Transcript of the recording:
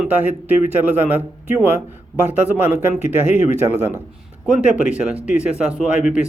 कोणता आहे ते विचारलं जाणार किंवा भारताचं मानांकन किती आहे हे विचारलं जाणार. कोणत्या परीक्षेला, TCS असो, IBPS.